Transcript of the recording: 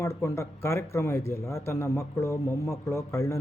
ಮಾಡಿಕೊಂಡ ಕಾರ್ಯಕ್ರಮ ಇದೆಯಲ್ಲ, ತನ್ನ ಮಕ್ಕಳು ಮೊಮ್ಮಕ್ಕಳು ಕಳ್ಳನ.